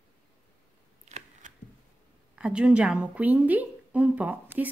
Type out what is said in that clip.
Aggiungiamo quindi un po' di